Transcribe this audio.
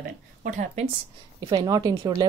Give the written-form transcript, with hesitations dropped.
What happens if I not include 11?